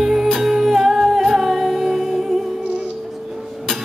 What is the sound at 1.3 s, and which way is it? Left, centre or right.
Music, centre.